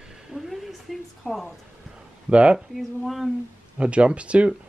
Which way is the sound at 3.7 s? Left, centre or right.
Right.